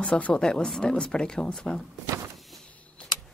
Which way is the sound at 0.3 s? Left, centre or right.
Centre.